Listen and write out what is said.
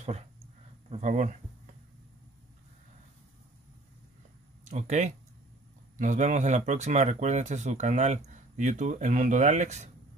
Por favor. Ok. Nos vemos en la próxima. Recuerden, este es su canal de YouTube, El Mundo de Alex.